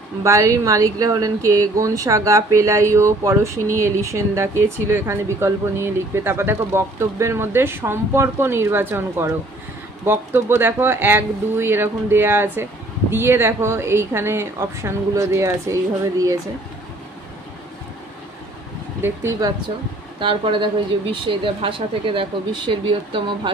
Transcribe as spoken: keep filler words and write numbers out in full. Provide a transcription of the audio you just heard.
বাড়ির মালিকরা হলেন কে? গোনসাগা, পেলাইও, পরশিনী, এলিসেন্দা। কে ছিল এখানে বিকল্প নিয়ে লিখবে। তারপর দেখো বক্তব্যের মধ্যে সম্পর্ক নির্বাচন করো। বক্তব্য দেখো এক দুই এরকম দেয়া আছে, দিয়ে দেখো এইখানে অপশানগুলো দেয়া আছে, এইভাবে দিয়েছে, দেখতেই পাচ্ছ। তারপরে দেখো এই যে বিশ্বের ভাষা থেকে দেখো বিশ্বের বৃহত্তম ভাষা।